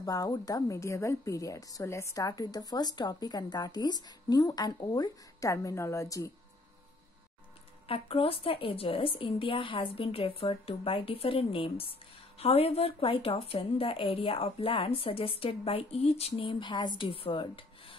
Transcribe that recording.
About the medieval period. So let's start with the first topic, and that is new and old terminology. Across the ages, India has been referred to by different names. However, quite often the area of land suggested by each name has differed.